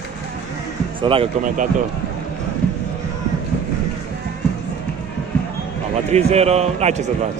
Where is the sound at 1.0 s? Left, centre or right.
Right.